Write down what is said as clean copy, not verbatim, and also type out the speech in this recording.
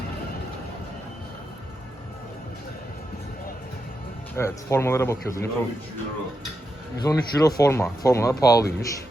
Evet, formalara bakıyoruz. Uniform 113 euro forma. Formalar pahalıymış.